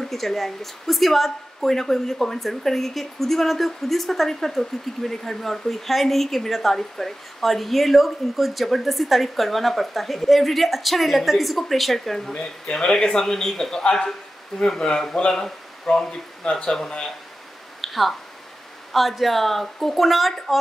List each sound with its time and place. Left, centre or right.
0.0 s a woman's voice: centre
12.7 s speech: centre
17.8 s a sound: centre
18.9 s a woman's voice: centre